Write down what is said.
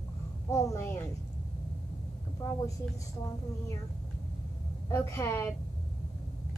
Oh man. I could probably see the storm from here. Okay.